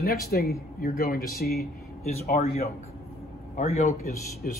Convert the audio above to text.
The next thing you're going to see is our yoke. Our yoke is